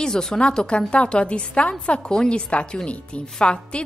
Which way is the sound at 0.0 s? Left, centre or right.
Centre.